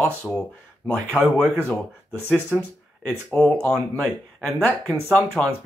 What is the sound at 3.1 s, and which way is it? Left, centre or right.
Speech, centre.